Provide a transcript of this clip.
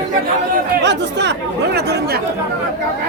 ও দোস্ত, ধরুন না, ধরুন।